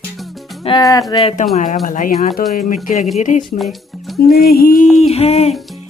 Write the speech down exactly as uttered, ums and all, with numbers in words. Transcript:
अरे तुम्हारा भला, यहाँ तो मिट्टी लग रही है ना इसमें। नहीं है।